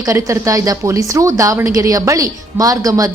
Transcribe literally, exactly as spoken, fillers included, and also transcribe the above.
ಕರೆತರ್ತಾ ಇದ್ದ ಪೊಲೀಸರು ದಾವಣಗೆರೆಯ ಬಳಿ ಮಾರ್ಗ ಮಧ್ಯೆ.